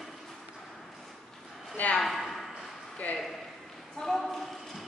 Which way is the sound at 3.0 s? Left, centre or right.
Left.